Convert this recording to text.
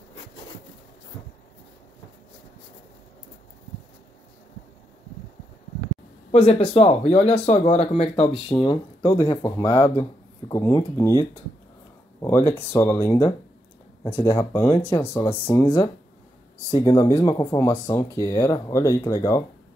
Pois é, pessoal, e olha só agora como é que tá o bichinho, todo reformado, ficou muito bonito. Olha que sola linda, antiderrapante, a sola cinza, seguindo a mesma conformação que era, olha aí que legal.